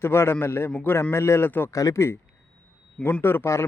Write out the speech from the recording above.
Prathipadu MLA, ముగ్గురు ఎమ్మెల్యేలతో కలిపి గుంటూరు పార్లమెంట్.